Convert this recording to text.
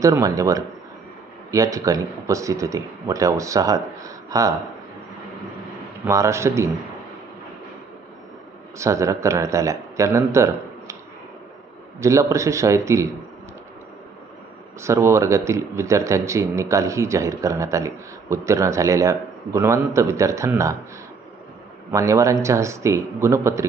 इतर मान्यवर या ठिकाणी उपस्थित होते. मोठ्या उत्साहात हा महाराष्ट्र दिन साजरा करण्यात आला. त्यानंतर जिल्हा परिषद शाळेतील सर्व वर्गातील विद्यार्थ्यांचे निकालही जाहीर करण्यात आले. उत्तीर्ण झालेल्या गुणवंत विद्यार्थ्यांना मान्यवरांच्या हस्ते गुणपत्रिका.